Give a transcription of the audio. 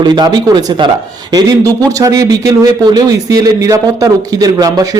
বলে দাবি করেছে তারা। এদিন দুপুর ছাড়িয়ে বিকেল হয়ে পড়লেও ইসিএল এর নিরাপত্তা রক্ষীদের গ্রামবাসী।